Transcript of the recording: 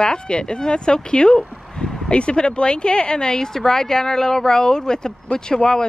Basket. Isn't that so cute? I used to put a blanket and I used to ride down our little road with Chihuahuas.